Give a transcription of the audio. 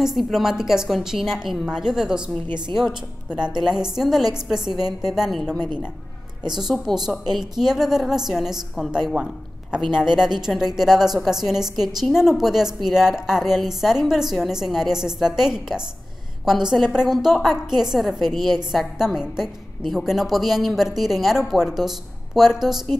Diplomáticas con China en mayo de 2018, durante la gestión del expresidente Danilo Medina. Eso supuso el quiebre de relaciones con Taiwán. Abinader ha dicho en reiteradas ocasiones que China no puede aspirar a realizar inversiones en áreas estratégicas. Cuando se le preguntó a qué se refería exactamente, dijo que no podían invertir en aeropuertos, puertos y